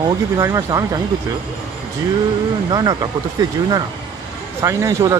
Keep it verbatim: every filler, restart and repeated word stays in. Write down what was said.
大きくなりました。亜美ちゃんいくつ？じゅうななか、今年でじゅうなな。最年少だ。